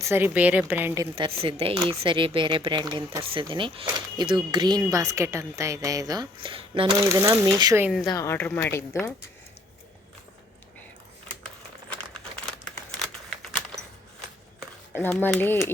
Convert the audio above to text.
ಸರಿ ಬೇರೆ ಬ್ರ್ಯಾಂಡಿನ ತರಿಸಿದ್ದೆ, ಈ ಸರಿ ಬೇರೆ ಬ್ರ್ಯಾಂಡಿನ ತರಿಸಿದ್ದೀನಿ. ಇದು ಗ್ರೀನ್ ಬಾಸ್ಕೆಟ್ ಅಂತ ಇದೆ. ಇದು ನಾನು ಇದನ್ನು ಮೀಶೋಯಿಂದ ಆರ್ಡ್ರ್ ಮಾಡಿದ್ದು. ನಮ್ಮಲ್ಲಿ.